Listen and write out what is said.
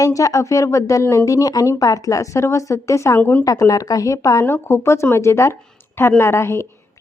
त्यांच्या अफेअरबद्दल नंदिनी आणि पार्थला सर्व सत्य सांगून टाकणार का, हे पाहणं खूपच मजेदार ठरणार आहे.